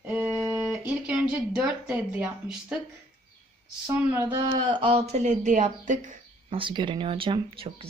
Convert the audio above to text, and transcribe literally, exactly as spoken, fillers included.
Ee, ilk önce dört ledli yapmıştık. Sonra da altı ledli yaptık. Nasıl görünüyor hocam? Çok güzel.